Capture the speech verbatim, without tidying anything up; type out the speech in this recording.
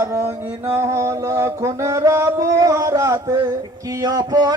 রঙিন হলো খুনের বুহারাতে। কি অপরাধ।